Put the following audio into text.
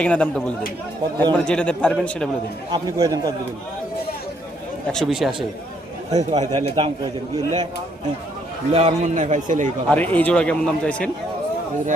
কিনা দামটা বলে দিন একবার, যেটাতে পারবেন সেটা বলে দিন। আপনি করে দেন, কত দেবেন? 120-এ আসে। ভাই, তাহলে দাম করেছেন কি? লেওয়ার মন নাই ভাই, ছেলে। আর এই জোড়া কেমন দাম চাইছেন?